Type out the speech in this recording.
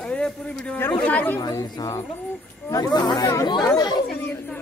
भाई साहब।